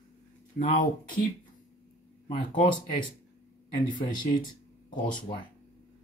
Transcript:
Now keep my cos x and differentiate cos y.